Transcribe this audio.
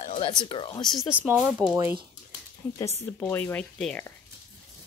Oh, that's a girl. This is the smaller boy. I think this is the boy right there.